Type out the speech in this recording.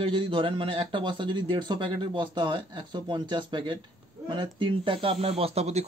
যদি ধরেন, মানে একটা বস্তা যদি 150 প্যাকেটের বস্তা হয়, 150 প্যাকেট, মানে 3 টাকা আপনার বস্তা প্রতি।